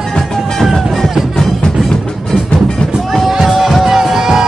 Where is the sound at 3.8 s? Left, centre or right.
Centre.